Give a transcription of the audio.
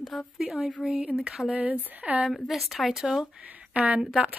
Love the ivory in the colours. This title and that